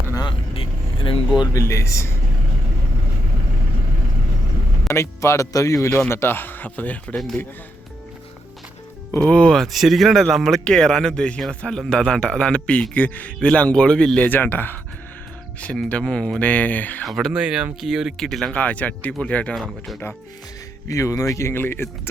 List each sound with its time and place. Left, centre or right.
1.5 s speech: left
4.9 s speech: left
6.1 s speech: left
9.3 s speech: centre
9.6 s speech: centre
14.3 s speech: left
15.6 s speech: centre
17.0 s speech: centre
17.3 s speech: centre
18.5 s speech: left
20.8 s speech: left
21.5 s speech: left